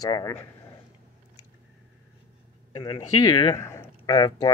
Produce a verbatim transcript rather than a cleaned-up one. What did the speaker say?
Arm. And then here I have black.